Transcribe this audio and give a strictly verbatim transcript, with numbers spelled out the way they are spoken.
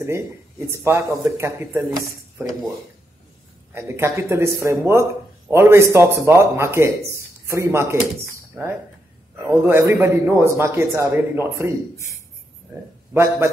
It's part of the capitalist framework. And the capitalist framework always talks about markets, free markets, right? Although everybody knows markets are really not free. Right? But, but